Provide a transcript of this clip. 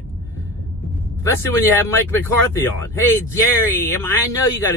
Especially when you have Mike McCarthy on. Hey, Jerry, I know you got to